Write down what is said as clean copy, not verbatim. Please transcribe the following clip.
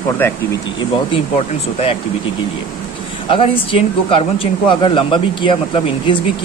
For the activity. ये बहुत ही importance होता है एक्टिविटी के लिए। अगर इस चेन को, कार्बन चेन को अगर लंबा भी किया, मतलब इंक्रीज भी किया।